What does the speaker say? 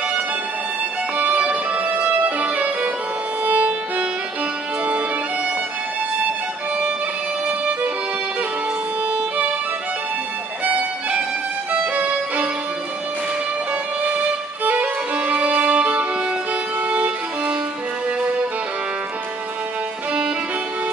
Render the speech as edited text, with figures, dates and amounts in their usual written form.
(no speech)